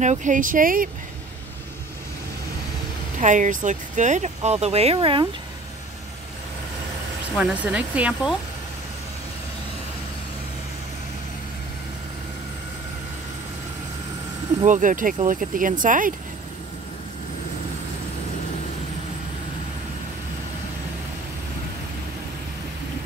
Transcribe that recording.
Okay shape. Tires look good all the way around. Here's one as an example. We'll go take a look at the inside.